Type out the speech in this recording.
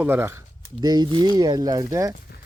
Olarak değdiği yerlerde.